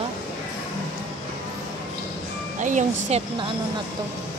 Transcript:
Ay, yung set na ano na to.